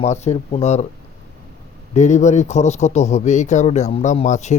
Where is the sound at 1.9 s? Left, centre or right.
Left.